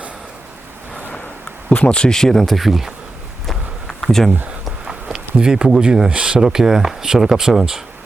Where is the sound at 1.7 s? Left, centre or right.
Centre.